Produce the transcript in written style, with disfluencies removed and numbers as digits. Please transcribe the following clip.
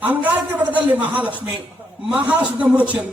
అంగారకి తల్లి మహాలక్ష్మి, మహాలక్ష్మి తమ్ముడు.